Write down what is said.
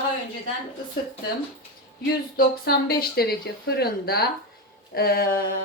Daha önceden ısıttım. 195 derece fırında.